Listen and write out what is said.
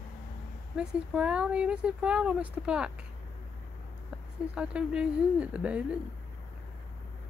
Mrs. Brown? Are you Mrs. Brown or Mr. Black? Mrs. I don't know who at the moment.